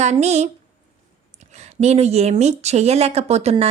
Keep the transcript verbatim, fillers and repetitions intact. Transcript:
కానీ నేను ఏమీ చేయలేకపోతున్నాను.